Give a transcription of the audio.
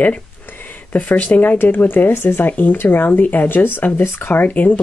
The first thing I did with this is I inked around the edges of this card in